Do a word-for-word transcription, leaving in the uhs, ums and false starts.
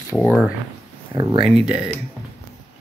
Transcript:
For a rainy day.